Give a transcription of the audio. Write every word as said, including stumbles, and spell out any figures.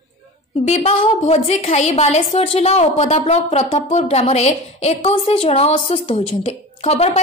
ବିବାହ ଭୋଜି ଖାଇ ବାଲେଶ୍ୱର ଜିଲ୍ଲା ଔପଦା ବ୍ଲକ ପ୍ରତାପପୁର ଗ୍ରାମରେ ଏକୋଇଶ ଜଣ ଅସୁସ୍ଥ ହୋଇଛନ୍ତି। ଖବର।